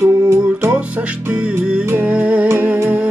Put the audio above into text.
Adult o să știe.